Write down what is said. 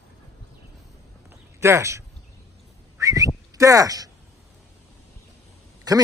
Dash. Dash. Come here.